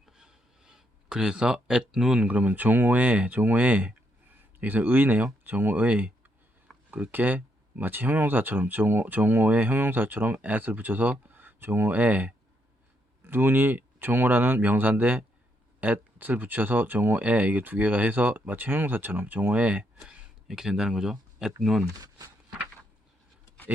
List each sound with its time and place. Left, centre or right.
0.0 s a sound: centre
2.2 s speech: right
20.5 s speech: centre
21.8 s speech: right